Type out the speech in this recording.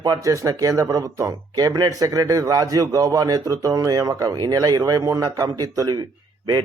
ఏర్పాటు చేసిన కేంద్ర ప్రభుత్వం. కేబినెట్ సెక్రటరీ రాజీవ్ గౌబా నేతృత్వంలో నియామకం. ఈ నెల 23న కమిటీ తొలి భేటీ.